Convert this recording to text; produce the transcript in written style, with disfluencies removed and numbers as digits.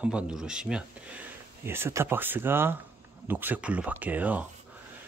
한번 누르시면 셋탑박스가 녹색 불로 바뀌어요.